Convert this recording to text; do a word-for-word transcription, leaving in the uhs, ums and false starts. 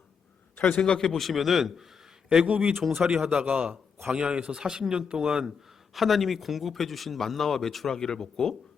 잘 생각해 보시면은 애굽이 종살이 하다가 광야에서 사십 년 동안 하나님이 공급해 주신 만나와 메추라기를 먹고.